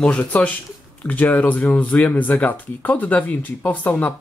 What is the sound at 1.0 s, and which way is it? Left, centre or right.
Speech, left.